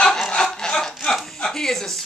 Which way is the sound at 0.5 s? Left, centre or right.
Centre.